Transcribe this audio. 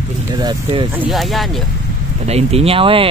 300. Kan ieu ayaan ya. Pada intinya we.